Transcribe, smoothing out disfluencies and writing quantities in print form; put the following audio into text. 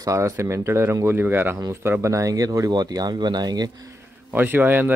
सारा सीमेंटेड है, रंगोली वगैरह हम उस तरफ बनाएंगे, थोड़ी बहुत यहाँ भी बनाएंगे। और सिवाय अंदर।